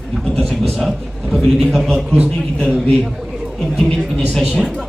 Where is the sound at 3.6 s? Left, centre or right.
Centre.